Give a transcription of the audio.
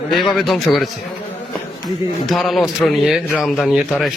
এভাবে ধ্বংস করেছে। ধারালো অস্ত্র নিয়ে, রামদা নিয়ে তারা।